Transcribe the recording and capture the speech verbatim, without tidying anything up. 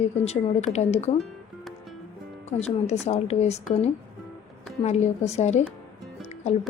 కొంచెం ఉడకటందుకు కొంచెం అంత సాల్ట్ వేసుకొని మళ్ళీ ఒకసారి కలుపు.